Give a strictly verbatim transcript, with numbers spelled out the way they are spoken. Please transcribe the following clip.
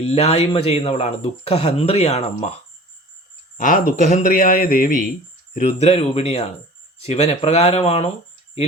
ഇല്ലായ്മ ചെയ്യുന്നവളാണ്, ദുഃഖഹന്ത്രിയാണ് അമ്മ. ആ ദുഃഖഹന്ത്രിയായ ദേവി രുദ്രരൂപിണിയാണ്. ശിവൻ എപ്രകാരമാണോ ഈ